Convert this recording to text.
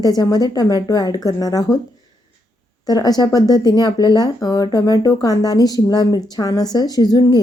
त्याच्यामध्ये tomato add करणार आहोत. तर अशा पद्धतीने आपल्याला टोमॅटो, कांदा आणि शिमला मिर्च छान असं शिजून घ्यायचं.